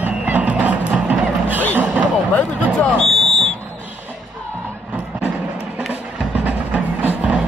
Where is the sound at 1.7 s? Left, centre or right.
Right.